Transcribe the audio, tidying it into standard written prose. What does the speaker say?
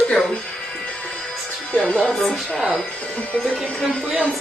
Skrzypią. Skrzypią, no, słyszałam. To takie krępujące.